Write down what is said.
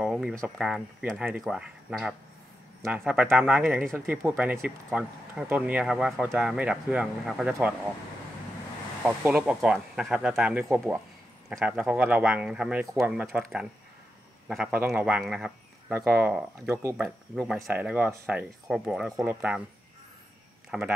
มีประสบการณ์เปลี่ยนให้ดีกว่านะครับ นะถ้าไปตามร้านก็อย่างที่พูดไปในคลิปก่อนข้างต้นนี้ครับว่าเขาจะไม่ดับเครื่องนะครับเขาจะถอดออก ถอดขั้วลบออกก่อนนะครับแล้วตามด้วยขั้วบวกนะครับแล้วเขาก็ระวังทำให้ขั้วมันมาช็อตกัน นะครับเขาต้องระวังนะครับแล้วก็ยกลูกใหม่ใส่แล้วก็ใส่ขั้วบวกแล้วขั้วลบตาม ธรรมดา